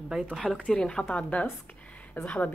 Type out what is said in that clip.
حبيته، حلو كتير ينحط على ال desk إذا حدا.